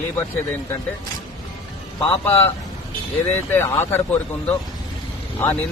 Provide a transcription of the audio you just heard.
తెలియపరిచేది ఏంటంటే, పాప ఏదైతే ఆఖరి కోరిక ఉందో ఆ.